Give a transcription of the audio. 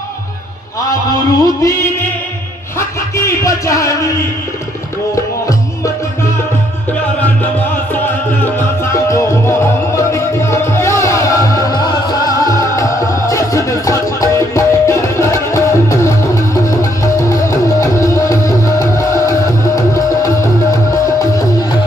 आबरू दीने हक की बचा ली, वो मोहम्मद का प्यारा नवासा नवासा, वो मोहम्मद का प्यारा नवासा, जिसने सजदे में गर्दन।